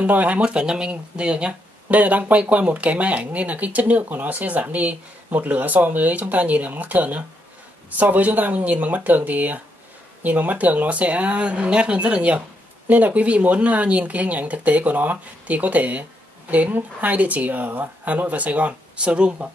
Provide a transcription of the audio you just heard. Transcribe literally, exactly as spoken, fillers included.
Android hai mươi mốt phẩy năm inch đây rồi nhá. Đây là đang quay qua một cái máy ảnh nên là cái chất lượng của nó sẽ giảm đi một nửa so với chúng ta nhìn bằng mắt thường nữa. So với chúng ta nhìn bằng mắt thường thì nhìn bằng mắt thường nó sẽ nét hơn rất là nhiều. Nên là quý vị muốn nhìn cái hình ảnh thực tế của nó thì có thể đến hai địa chỉ ở Hà Nội và Sài Gòn, showroom.